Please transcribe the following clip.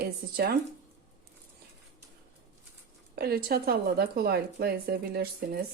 Ezeceğim. Böyle çatalla da kolaylıkla ezebilirsiniz.